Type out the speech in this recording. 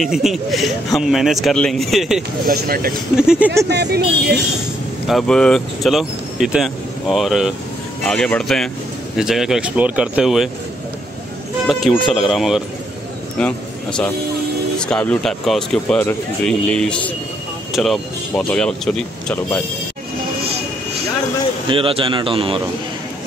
हम मैनेज कर लेंगे। मैं भी लूँगी। अब चलो पीते हैं और आगे बढ़ते हैं इस जगह को एक्सप्लोर करते हुए। बड़ा क्यूट सा लग रहा मगर ना, ऐसा sky blue type का, उसके ऊपर ग्रीन लीव्स। चलो अब बहुत हो गया बकचोदी, चलो बाय। ये रहा चाइना टाउन हमारा।